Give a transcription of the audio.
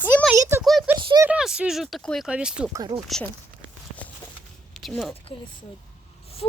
Дима, я такой первый раз вижу такое колесо, короче. Дима. Колесо.